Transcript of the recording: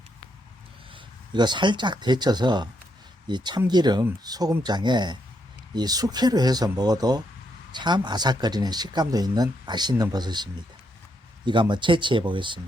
이거 살짝 데쳐서 이 참기름 소금장에 이 숙회로 해서 먹어도 참 아삭거리는 식감도 있는 맛있는 버섯입니다. 이거 한번 채취해 보겠습니다.